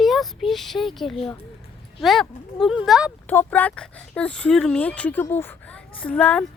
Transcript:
Beyaz bir şey geliyor. Ve bunda toprakla sürmüyor. Çünkü bu slime.